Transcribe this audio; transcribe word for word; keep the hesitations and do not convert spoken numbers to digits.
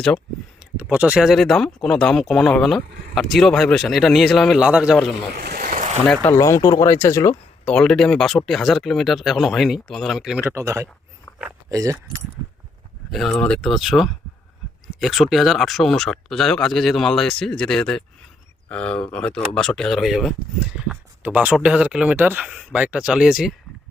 চাও তো পঁচাশি হাজারই দাম, কোনো দাম কমানো হবে না। আর জিরো ভাইব্রেশন। এটা নিয়েছিলাম আমি লাদাখ যাওয়ার জন্য, মানে একটা লং ট্যুর করার ইচ্ছা ছিল। তো অলরেডি আমি বাষট্টি হাজার কিলোমিটার এখনও হয়নি, তোমাদের আমি কিলোমিটারটাও দেখাই। এই যে এখানে তোমরা দেখতে পাচ্ছ একষট্টি হাজার আটশো উনষাট। তো যাই হোক, আজকে যেহেতু মালদা এসেছি, যেতে যেতে আহ, হয়তো বাষট্টি হাজার হয়ে যাবে। তো বাষট্টি হাজার কিলোমিটার বাইকটা চালিয়েছি।